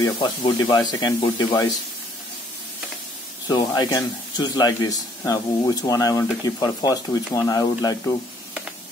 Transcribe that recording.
First boot device, second boot device. So I can choose like this, which one I want to keep for first, which one I would like to.